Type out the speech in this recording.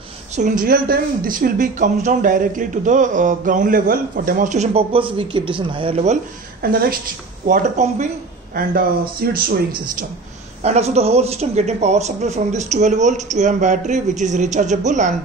So in real time, this will be comes down directly to the ground level. For demonstration purpose, we keep this in higher level. And the next, water pumping and seed sowing system. And also the whole system getting power supply from this 12 volt 2 amp battery, which is rechargeable, and